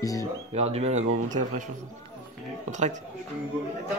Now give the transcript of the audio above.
Easy. Il va avoir du mal à me remonter après, je pense. On tract.